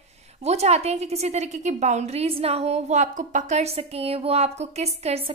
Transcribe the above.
वो चाहते हैं कि किसी तरीके की बाउंड्रीज ना हो, वो आपको पकड़ सकें, वो आपको किस कर सकें।